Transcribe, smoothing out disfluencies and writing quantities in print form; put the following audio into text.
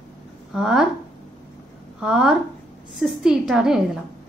R R sis தீட்டான்னு எழுதலாம்.